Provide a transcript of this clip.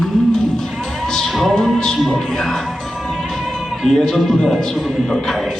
좋은 주먹이야. 예전보다 조금은 더 강해.